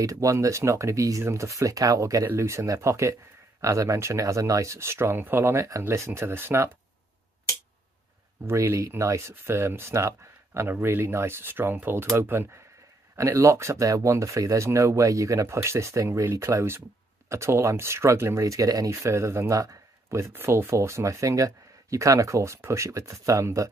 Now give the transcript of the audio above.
One that's not going to be easy for them to flick out or get it loose in their pocket. As I mentioned, it has a nice strong pull on it, and listen to the snap. Really nice firm snap and a really nice strong pull to open. And it locks up there wonderfully. There's no way you're going to push this thing really close at all. I'm struggling really to get it any further than that with full force of my finger. You can, of course, push it with the thumb, but